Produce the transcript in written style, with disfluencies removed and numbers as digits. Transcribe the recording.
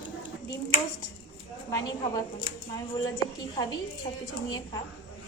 ডিম পোস্ট বানিয়ে খাবো এখন। মামি বললো যে কি খাবি, সব কিছু নিয়ে খা।